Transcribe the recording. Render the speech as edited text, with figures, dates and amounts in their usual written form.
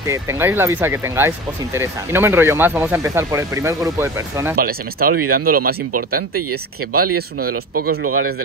Que tengáis la visa que tengáis, os interesan. Y no me enrollo más, vamos a empezar por el primer grupo de personas. Vale, se me estaba olvidando lo más importante y es que Bali es uno de los pocos lugares del